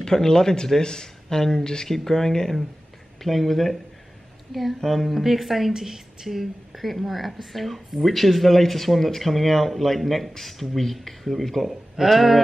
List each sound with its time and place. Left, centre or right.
0.0 s speech: centre
5.7 s a woman's voice: centre
6.7 s speech: centre